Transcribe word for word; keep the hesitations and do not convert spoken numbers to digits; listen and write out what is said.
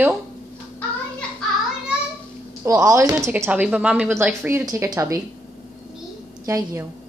Well, Ollie's gonna take a tubby, but Mommy would like for you to take a tubby. Me? Yeah, you.